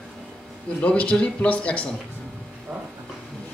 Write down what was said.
यो love story plus action.